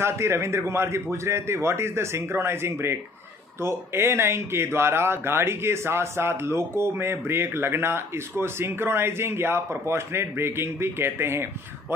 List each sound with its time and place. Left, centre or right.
0.0 s speech: right